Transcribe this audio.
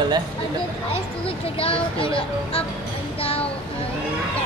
Left. And then escalator down and up and down and.